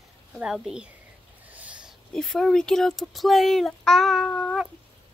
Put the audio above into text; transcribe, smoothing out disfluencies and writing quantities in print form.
Well, that'll be before we get off the plane. Ah!